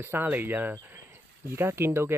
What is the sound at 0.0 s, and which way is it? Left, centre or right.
Speech, right.